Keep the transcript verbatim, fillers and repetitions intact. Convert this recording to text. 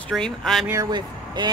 Stream. I'm here with